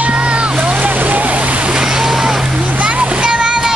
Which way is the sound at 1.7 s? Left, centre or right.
Centre.